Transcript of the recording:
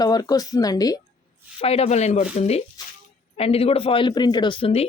Work వస్తుందండి. 599 పడుతుంది. And ఇది కూడా ఫాయిల్ ప్రింటెడ్ వస్తుంది.